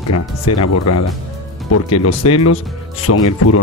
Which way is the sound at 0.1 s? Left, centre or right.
Left.